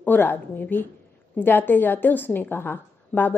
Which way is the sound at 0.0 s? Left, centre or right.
Left.